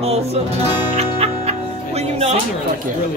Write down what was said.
Also. Will you not? Fuck yeah.